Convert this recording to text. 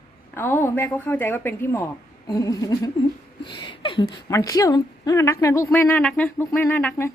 เอาแม่ก็เข้าใจว่าเป็นพี่หมอก มันเขี้ยวน่ารักนะลูกแม่น่ารักนะลูกแม่น่ารักนะ